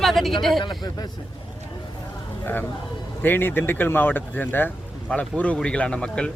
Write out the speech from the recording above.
கட்டிக்கிட்டு. தேனி திண்டுக்கல் மாவட்டத்தை சேர்ந்த பல பூர்வகுடிகளான மக்கள்.